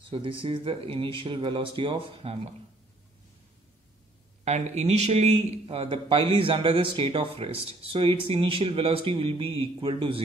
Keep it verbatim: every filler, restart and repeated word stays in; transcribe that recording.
So this is the initial velocity of hammer. And initially uh, the pile is under the state of rest, so its initial velocity will be equal to zero.